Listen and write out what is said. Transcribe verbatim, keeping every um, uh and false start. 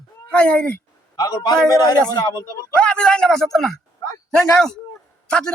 High high রে। পাগল বাড়ি মেরে হারে আবল তাবল। আমি রাঙ্গা বাসাতাম না, রাঙ্গা। ছাত্রী।